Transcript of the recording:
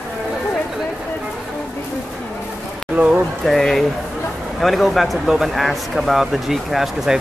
Globe kay I want to go back to Globe and ask about the GCash because I